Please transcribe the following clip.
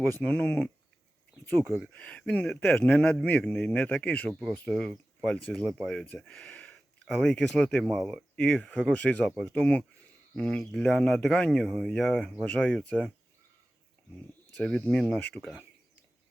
В основному цукор. Він теж не надмірний, не такий, що просто пальці злипаються. Але і кислоти мало, і хороший запах. Тому для надраннього я вважаю, це відмінна штука.